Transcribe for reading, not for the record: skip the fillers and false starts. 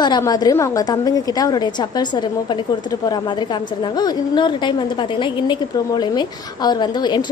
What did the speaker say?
வர மாதிரியும் அவங்க தம்பிங்க கிட்ட அவருடைய சப்பல்ஸை ரிமூவ் பண்ணி கொடுத்துட்டு போகிற மாதிரி காமிச்சிருந்தாங்க. இன்னொரு டைம் வந்து பார்த்தீங்கன்னா இன்னைக்கு ப்ரோமோலையுமே அவர் வந்து என்ட்ரி